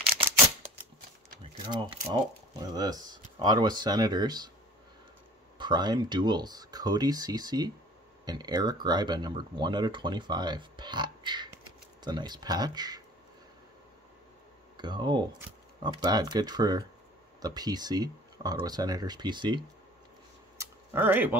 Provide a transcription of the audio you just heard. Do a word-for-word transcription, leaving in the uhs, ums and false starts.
There we go. Oh, look at this. Ottawa Senators. Prime Duels. Cody Ceci and Eric Gryba, numbered one out of twenty-five. Patch. It's a nice patch. Go. Not bad. Good for the P C. Ottawa Senators P C. All right. Well.